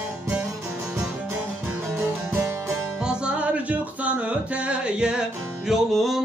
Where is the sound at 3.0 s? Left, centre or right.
Centre.